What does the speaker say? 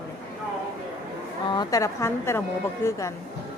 อ๋อ แต่ละพันธุ์แต่ละหมูบ่คือกัน